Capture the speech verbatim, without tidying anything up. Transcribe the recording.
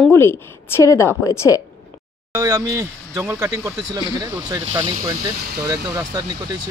গুলি ছেড়ে দেওয়া হয়েছে। ওই আমি জঙ্গল কাটিং করতেছিলাম এখানে রোড সাইডে টার্নিং পয়েন্টে, তো একদম রাস্তার নিকটেই ছিল।